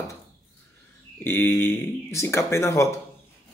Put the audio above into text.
E desencapei na roda.